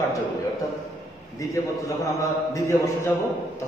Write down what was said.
কার্যাবলী, অর্থাৎ দ্বিতীয় পত্র যখন আমরা দ্বিতীয় বর্ষে যাব।